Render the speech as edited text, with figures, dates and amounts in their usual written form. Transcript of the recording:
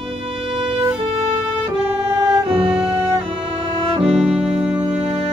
(no speech)